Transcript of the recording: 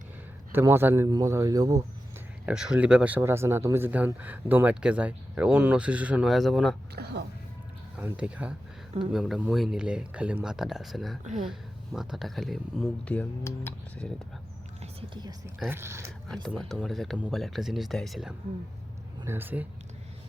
তো মজা মজা হইলে হবো, একটা শরীর ব্যাপার স্যাপার আছে না, তুমি যদি এখন দম আটকে যায় অন্য সিচুয়েশন হয়ে যাবো না। এখন দেখা তুমি আমরা মহি নিলে খালি মাথাটা আছে না, মাথাটা খালি মুখ দিয়ে ছেড়ে দিবা। আচ্ছা ঠিক আছে। হ্যাঁ, আর তোমার যে একটা মোবাইল একটা জিনিস দেখাইছিলাম, মনে আছে?